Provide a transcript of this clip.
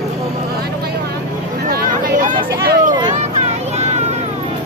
Ano kayo ha?